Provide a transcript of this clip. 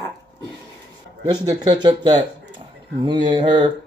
This is the ketchup that me and her.